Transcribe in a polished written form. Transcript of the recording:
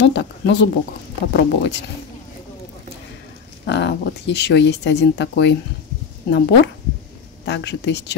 Ну так, на зубок попробовать. А вот еще есть один такой набор. Также 1000.